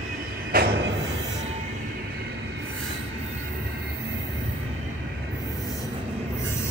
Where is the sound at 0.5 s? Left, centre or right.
Right.